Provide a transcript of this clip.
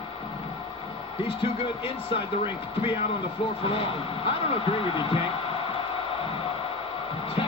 He's too good inside the ring to be out on the floor for long. I don't agree with you, King.